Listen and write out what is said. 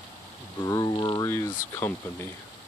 Breweries Company.